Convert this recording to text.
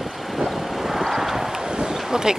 We'll take